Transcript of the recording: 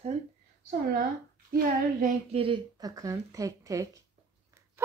Sonra diğer renkleri takın tek tek.